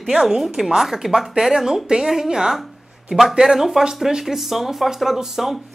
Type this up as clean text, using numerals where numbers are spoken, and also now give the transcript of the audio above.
Tem aluno que marca que bactéria não tem RNA, que bactéria não faz transcrição, não faz tradução.